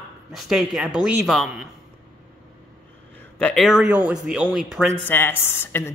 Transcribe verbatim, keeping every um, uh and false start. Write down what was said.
Mistaken, I believe, um, that Ariel is the only princess in the